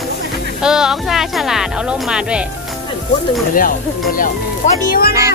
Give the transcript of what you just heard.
เออออกซ่าฉลาดเอาร่มมาด้วย แล้วแล้ว พอดีว่านะ